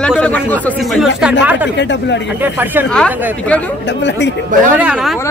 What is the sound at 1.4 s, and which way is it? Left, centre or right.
Speech, centre.